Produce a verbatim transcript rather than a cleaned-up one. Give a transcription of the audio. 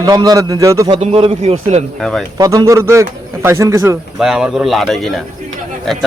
রমজানের দিন যেহেতু প্রথম গরু বিক্রি করছিলেন, হ্যাঁ ভাই। প্রথম গরু তো পাইছেন কিছু? ভাই, আমার গরু লাড়ে কিনা একটা।